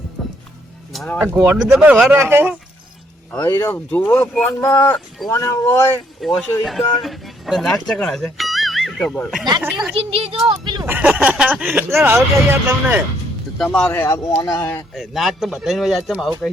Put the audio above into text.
આ ગોડું જબર વાર રાખે. હવે એ જુઓ ફોનમાં કોને હોય ઓછો ઈ કણ. તો નાક ચકણ હશે. શી ખબર. નાક દેવજીને દેજો પેલું. યાર, આવું કઈ યાર તમને. તો તમારે આ ઓના હે. એ નાક તો બતાવીને યાર, ચમ આવું કઈ?